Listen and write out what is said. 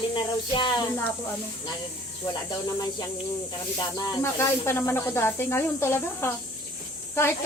Na raw siya. Doon na ako ano. Wala daw naman siyang karamdaman. Kumakain pa naman ako dati. Ngayon talaga ha. Kahit